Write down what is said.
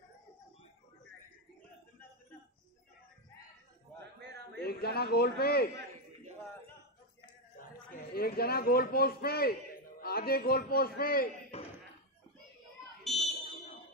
एक जना गोल पे, एक जना गोल पोस्ट पे, आधे गोल पोस्ट पे।